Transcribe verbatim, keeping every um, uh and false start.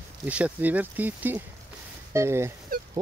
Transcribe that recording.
Vi siate divertiti. E...